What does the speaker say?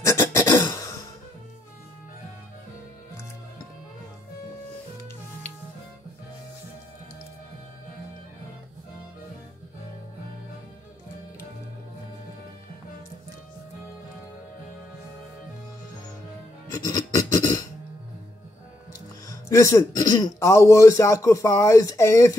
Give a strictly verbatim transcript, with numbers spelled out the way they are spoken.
Listen, I will sacrifice anything.